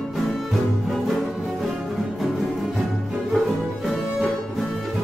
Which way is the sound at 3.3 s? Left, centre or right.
Centre.